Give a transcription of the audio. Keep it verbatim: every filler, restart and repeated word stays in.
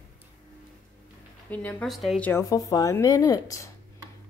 Remember, stay gel for five minutes.